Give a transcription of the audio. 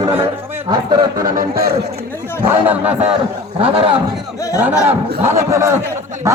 আজকের টুর্নামেন্টের ফাইনাল ম্যাচের রানার আপ ভালো খেলে।